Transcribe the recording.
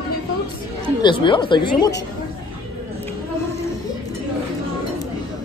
Yes, we are. Thank you so much.